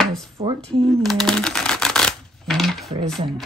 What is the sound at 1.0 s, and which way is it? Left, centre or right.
Typewriter, centre.